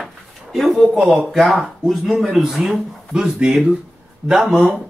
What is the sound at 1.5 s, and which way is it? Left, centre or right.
Speech, centre.